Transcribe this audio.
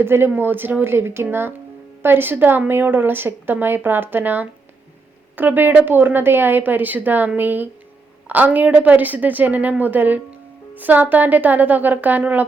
വിടുതലും മോചനവും ലഭിക്കുന്ന പരിശുദ്ധ അമ്മയോടുള്ള ശക്തമായ പ്രാർത്ഥന. കൃപയുടെ പൂർണ്ണതയായ പരിശുദ്ധ അമ്മേ, അങ്ങയുടെ പരിശുദ്ധ ജനനം മുതൽ സാത്താന്റെ തല തകർക്കാനുള്ള